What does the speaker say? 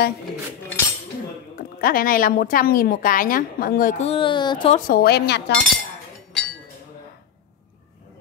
Đây. Các cái này là 100.000 một cái nhá. Mọi người cứ chốt số em nhặt cho.